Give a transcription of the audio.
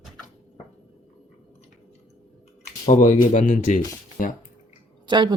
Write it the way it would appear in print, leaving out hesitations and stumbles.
봐봐, 이게 맞는지. 야. 짧은.